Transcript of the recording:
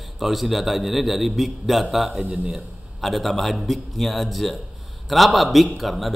Kalau di sini data engineer jadi big data engineer. Ada tambahan big-nya aja. Kenapa big? Karena